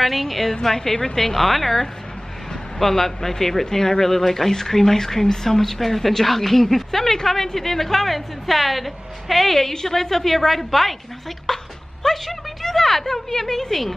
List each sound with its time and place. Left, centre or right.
0.0 s a woman's voice: centre
0.5 s speech: centre
11.4 s speech: centre